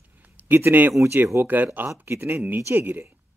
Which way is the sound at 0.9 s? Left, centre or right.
Right.